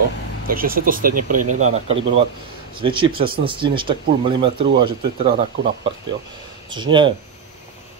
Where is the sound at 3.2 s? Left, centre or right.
Right.